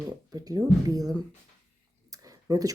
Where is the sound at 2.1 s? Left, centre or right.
Centre.